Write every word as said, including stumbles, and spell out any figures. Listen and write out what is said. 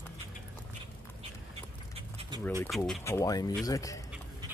Really cool Hawaiian music.